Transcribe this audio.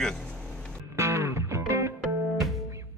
Good.